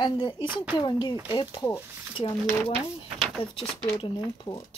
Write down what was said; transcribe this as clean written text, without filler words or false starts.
And isn't there a new airport down your way? They've just built an airport.